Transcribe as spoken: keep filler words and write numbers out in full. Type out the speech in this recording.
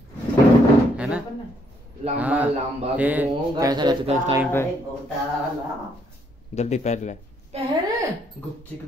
है ना? लंबा लंबा ते कैसा रह चुका है इस टाइम पे? जल्दी पहन ले। पहर। गुच्ची।